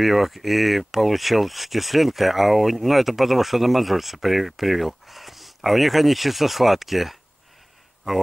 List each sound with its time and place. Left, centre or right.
0.0 s speech: centre